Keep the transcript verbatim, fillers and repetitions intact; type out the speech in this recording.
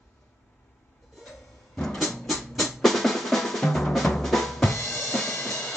(no speech)